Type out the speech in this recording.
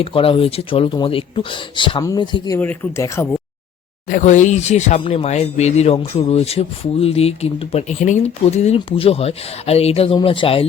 করা হয়েছে। চলো তোমাদের একটু সামনে থেকে এবার একটু দেখাবো। দেখো এই যে সামনে মায়ের বেদির অংশ রয়েছে ফুল দিয়ে কিন্তু, এখানে কিন্তু প্রতিদিন পুজো হয়। আর এটা তোমরা চাইলে।